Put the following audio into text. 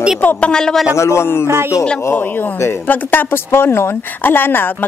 Hindi po, pangalawa lang Pangalawang po, frying luto. lang po yun. Okay. Pagkatapos po nun, ala na,